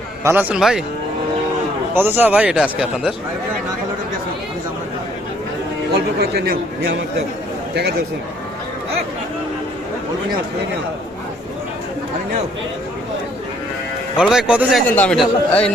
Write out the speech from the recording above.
ভালো আছেন ভাই? কত চা ভাই এটা আজকে আপনাদের? অল্প কয়েকটা নেও, নিয়ে আমার দাও, টাকা দাও। অল্প নেও, নেও, আরে নেও। বল ভাই, কত চাইছেন দাম এটা? এই।